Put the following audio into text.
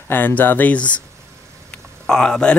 And these, they